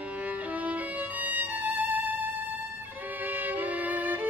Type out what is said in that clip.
(no speech)